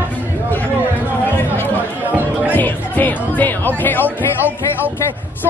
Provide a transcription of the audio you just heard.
Damn, damn, damn. Okay. So.